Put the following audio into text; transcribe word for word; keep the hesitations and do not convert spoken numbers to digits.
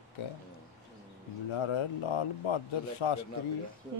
के। बोला रे लाल बहादुर शास्त्री।